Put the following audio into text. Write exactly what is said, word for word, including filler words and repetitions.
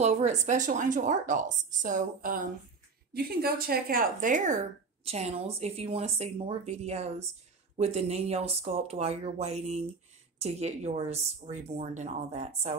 Over at Special Angel Art Dolls. So um, you can go check out their channels if you want to see more videos with the Ninyo sculpt while you're waiting to get yours reborn and all that. So.